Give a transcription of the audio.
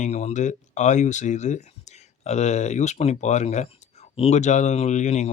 நீங்கள் வந்து ஆய்வு செய்து அதை யூஸ் பண்ணி பாருங்கள். உங்கள் ஜாதகங்கள்லையும் நீங்கள்.